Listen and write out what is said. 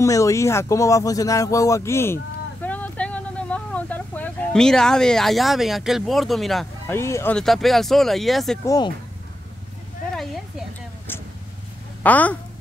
Húmedo, hija, ¿cómo va a funcionar el juego aquí? Pero no tengo donde más montar fuego. Mira, ve, allá, ve, en aquel bordo, mira. Ahí donde está pega el sol, ahí ya secó. Pero ahí enciende. ¿Ah?